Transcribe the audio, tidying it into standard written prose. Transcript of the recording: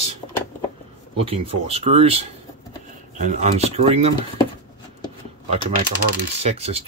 Looking for screws and unscrewing them. I can make a horribly sexist